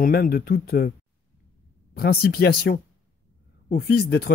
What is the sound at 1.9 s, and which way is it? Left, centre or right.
Speech, left.